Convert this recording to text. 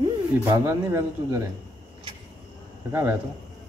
ये बात बात नहीं वेतो तू जरे। तो का वेतो?